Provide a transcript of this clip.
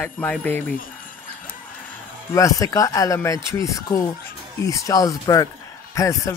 Like my baby. Resica Elementary School, East Stroudsburg, Pennsylvania.